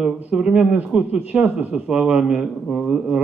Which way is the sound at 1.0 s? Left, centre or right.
Right.